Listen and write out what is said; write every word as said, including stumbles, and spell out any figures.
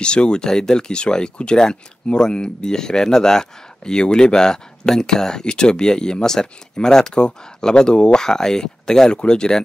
Soo wajahay dalkiisu ay ku jiraan muran biyo xireenada iyo weliba dhanka Etoobiya iyo Masar. Imaaraadku labaduba waxa ay dagaal kula jiraan.